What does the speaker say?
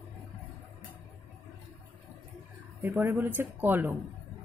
এরপরে বলেছে কলম।